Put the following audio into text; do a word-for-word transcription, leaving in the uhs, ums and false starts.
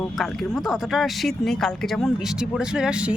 কালকের মতো অতটা শীত নেই, কালকে যেমন বৃষ্টি পড়েছিল যা শীত।